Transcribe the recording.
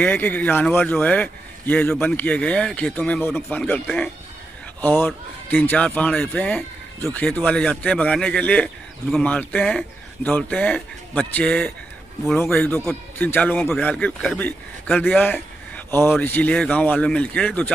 ये कि जानवर जो है ये जो बंद किए गए हैं खेतों में बहुत नुकसान करते हैं और 3-4 पहाड़ ऐसे हैं जो खेत वाले जाते हैं भगाने के लिए, उनको मारते हैं, दौड़ते हैं। बच्चे बूढ़ों को एक दो को 3-4 लोगों को घायल कर दिया है और इसीलिए गांव वालों मिलके दो।